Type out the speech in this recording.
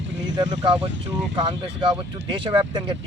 లీడర్లు కావచ్చు, కాంగ్రెస్ కావచ్చు, దేశవ్యాప్తంగా.